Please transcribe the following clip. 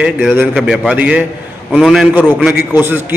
गिरजागंज का व्यापारी है, उन्होंने इनको रोकने की कोशिश की।